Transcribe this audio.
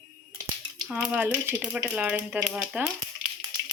ఆవాలు చిటపటలాడిన తర్వాత.